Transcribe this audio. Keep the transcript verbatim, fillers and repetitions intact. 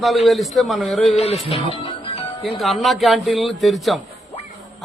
నాలుగు వేలు ఇస్తే మనం ఇరవై వేలు ఇస్తున్నాం. ఇంకా అన్నా క్యాంటీన్లు తెరిచాం.